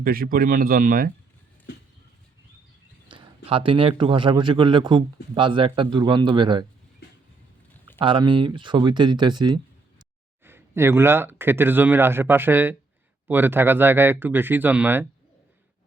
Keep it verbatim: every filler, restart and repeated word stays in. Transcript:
বেশি পরিমাণে জন্মায়। হাতে নিয়ে একটু ঘষাঘষি করলে খুব বাজে একটা দুর্গন্ধ বের হয়। আর আমি ছবিতে দিতেছি, এগুলা ক্ষেতের জমির আশেপাশে পড়ে থাকা জায়গায় একটু বেশি জন্মায়।